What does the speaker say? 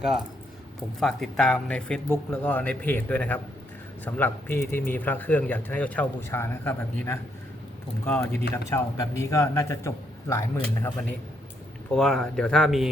ก็ผมฝากติดตามใน Facebook แล้วก็ในเพจด้วยนะครับ สำหรับพี่ที่มีพระเครื่องอยากจะให้เช่าบูชานะครับแบบนี้นะ ผมก็ยินดีรับเช่าแบบนี้ก็น่าจะจบหลายหมื่นนะครับวันนี้ เพราะว่าเดี๋ยวถ้ามี